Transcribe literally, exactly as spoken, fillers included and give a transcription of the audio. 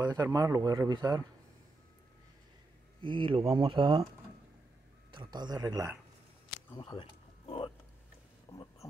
Voy a desarmar, lo voy a revisar y lo vamos a tratar de arreglar. Vamos a ver.